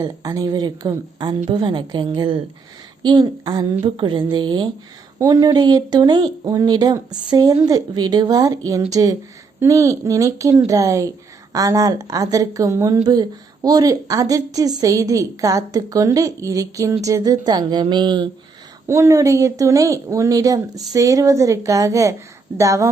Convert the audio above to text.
அனைவருக்கும் அன்பு வணக்கங்கள். என் அன்பு குழந்தையே, உன்னுடைய துணை உன்னிடம் சேர்ந்து விடுவார் என்று நீ நினைக்கின்றாய். ஆனால் அதற்கு முன்பு ஒரு அதிர்ச்சி செய்தி காத்து கொண்டு இருக்கின்றது தங்கமே. உன்னுடைய துணை உன்னிடம் சேர்வதற்காக தவம்.